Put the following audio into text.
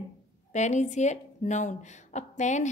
Pen is here noun. अब pen.